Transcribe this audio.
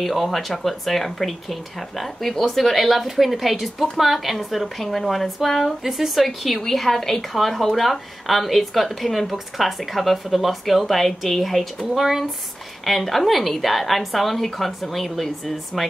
Or hot chocolate, so I'm pretty keen to have that. We've also got a Love Between the Pages bookmark and this little penguin one as well. This is so cute. We have a card holder. It's got the Penguin Books classic cover for The Lost Girl by D.H. Lawrence, and I'm gonna need that. I'm someone who constantly loses my